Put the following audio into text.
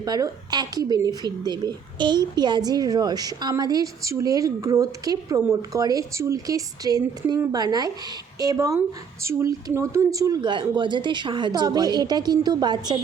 পারো, একই বেনিফিট দেবে। এই পেঁয়াজের রস আমাদের চুলের গ্রোথকে প্রমোট করে, চুলকে স্ট্রেংথনিং বানায় এবং নতুন চুল গজাতে সাহায্য করে। এটা কিন্তু বাচ্চাদের।